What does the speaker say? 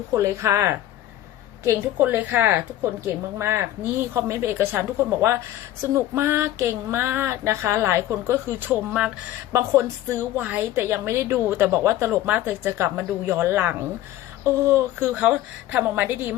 ทุกคนเลยค่ะ เก่งทุกคนเลยค่ะ ทุกคนเก่งมากๆ นี่คอมเมนต์เป็นเอกฉันท์ทุกคนบอกว่าสนุกมากเก่งมากนะคะ หลายคนก็คือชมมาก บางคนซื้อไว้แต่ยังไม่ได้ดู แต่บอกว่าตลกมากแต่จะกลับมาดูย้อนหลัง โอ้คือเขาทำออกมาได้ดี